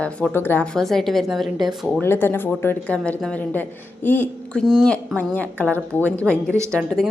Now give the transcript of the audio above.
ഫോട്ടോഗ്രാഫേഴ്സായിട്ട് വരുന്നവരുണ്ട്, ഫോണിൽ തന്നെ ഫോട്ടോ എടുക്കാൻ വരുന്നവരുണ്ട്. ഈ കുഞ്ഞ് മഞ്ഞ കളർ പൂ എനിക്ക് ഭയങ്കര ഇഷ്ടമാണ്. ഇതിങ്ങനെ.